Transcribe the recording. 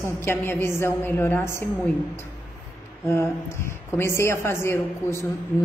Com que a minha visão melhorasse muito. Comecei a fazer o curso.